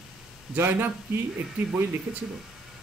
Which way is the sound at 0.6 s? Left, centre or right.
Right.